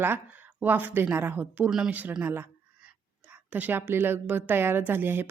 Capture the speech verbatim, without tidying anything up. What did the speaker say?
वाफ देणार आहोत पूर्ण मिश्रणाला. तशी आपली लगबग तयारच झाली आहे.